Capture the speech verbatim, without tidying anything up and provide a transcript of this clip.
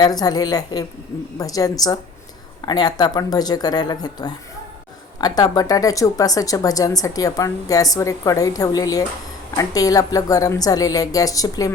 तयार झालेलं आहे भज्यांचं आणि आता आपण भजे करायला घेतो आहे. आता बटाट्याच्या उपासाच्या भज्यांसाठी आपण गॅसवर एक कढई ठेवलेली आहे आणि तेल आपलं गरम झालेलं आहे. गॅसची फ्लेम.